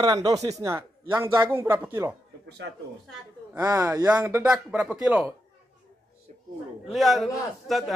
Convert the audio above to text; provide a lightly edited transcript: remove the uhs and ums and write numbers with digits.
Dosisnya, yang jagung berapa kilo? 21. Nah, yang dedak berapa kilo? 10. Lihat.